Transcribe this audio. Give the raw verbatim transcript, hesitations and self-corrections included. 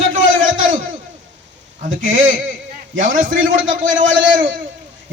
వాళ్ళు వెళతారు. అందుకే యవన స్త్రీలు కూడా తక్కువైన వాళ్ళు లేరు.